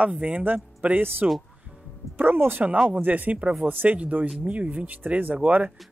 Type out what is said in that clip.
À venda, preço promocional, vamos dizer assim, para você de 2023 agora.